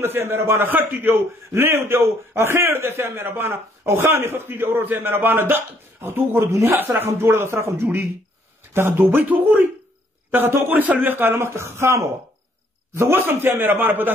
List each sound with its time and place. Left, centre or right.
0.0 s a man's voice: right
0.7 s a man's voice: right